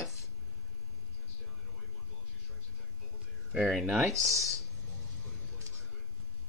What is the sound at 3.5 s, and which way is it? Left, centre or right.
Speech, centre.